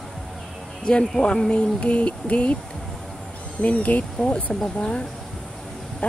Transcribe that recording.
Diyan po ang main gate. Main gate po sa baba.